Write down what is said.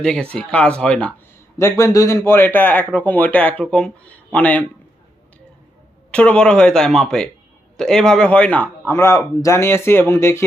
দেখেছি, কাজ হয় না। দেখবেন 2 দিন পর এটা একরকম, ওইটা একরকম, মানে ছোট বড় হয়ে যায় মাপে। তো এইভাবে হয় না। আমরা জানিয়েছি এবং দেখি।